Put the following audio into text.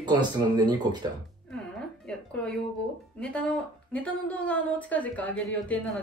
1個の質問で2個来た。うん、いや、これは要望。ネタの動画近々上げる予定なの。